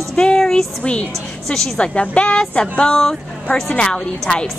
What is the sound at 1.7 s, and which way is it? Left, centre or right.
Speech, left.